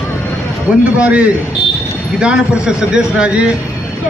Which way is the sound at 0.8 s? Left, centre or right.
Centre.